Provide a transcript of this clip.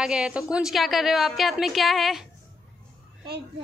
आ गया है। तो कुंज क्या कर रहे हो, आपके हाथ में क्या है?